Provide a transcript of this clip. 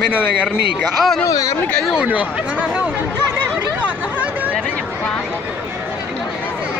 Menos de Guernica. Ah, no, de Guernica hay uno.